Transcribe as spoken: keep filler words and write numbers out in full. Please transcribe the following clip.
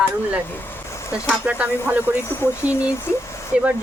দারুণ লাগে। তা শাপলাটা আমি ভালো করে একটু কষিয়ে নিয়েছি। এবার।